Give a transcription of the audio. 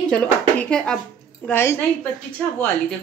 चलो अब ठीक है। अब गाइस नहीं पीछा वो वाली देखो।